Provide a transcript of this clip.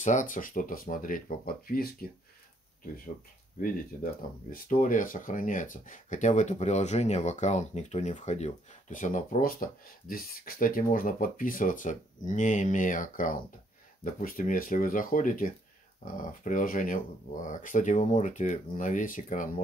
Что-то смотреть по подписке. То есть вот видите, да, там история сохраняется. Хотя в это приложение в аккаунт никто не входил. То есть оно просто... Здесь, кстати, можно подписываться, не имея аккаунта. Допустим, если вы заходите в приложение... Кстати, вы можете на весь экран.